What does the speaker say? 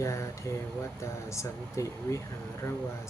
Yā devatā santi vihāravāsinī,